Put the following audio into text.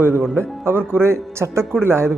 പോയതുകൊണ്ട് അവർ കുറെ ചട്ടക്കൂടിലായത്.